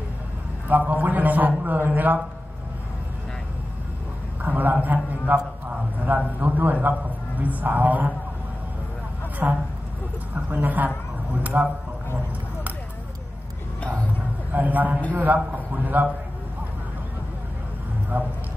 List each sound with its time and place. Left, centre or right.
0.7 s a man's voice: right
4.5 s a man's voice: right
9.4 s a man's voice: right
14.5 s a man's voice: right
18.1 s a man's voice: right